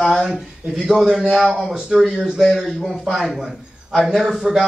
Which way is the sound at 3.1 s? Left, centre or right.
Centre.